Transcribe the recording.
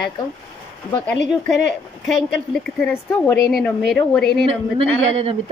አያውቅም። በቃ ልጁ ከእንቅልፍ ልክ ተነስቶ ወደ እኔ ነው የሚሄደው፣ ወደ እኔ ነው ምን እያለ ነው?